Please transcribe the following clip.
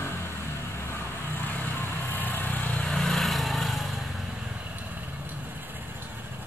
(no speech)